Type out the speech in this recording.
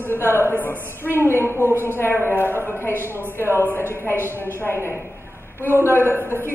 To develop this extremely important area of vocational skills, education and training. We all know that for the future